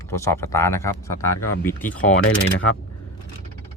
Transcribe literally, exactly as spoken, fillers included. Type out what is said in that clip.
ทดสอบสตาร์ทนะครับ สตาร์ทก็บิดที่คอได้เลยนะครับ